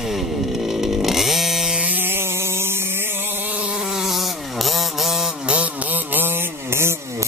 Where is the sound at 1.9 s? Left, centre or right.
Right.